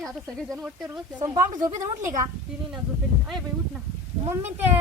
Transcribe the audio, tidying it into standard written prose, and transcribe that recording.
आता सगळेजण वाटेवर बसले. सोनपापडी झोपेतून उठली का? तिने ना झोपेल. अय बाई, उठ ना. मम्मी ते.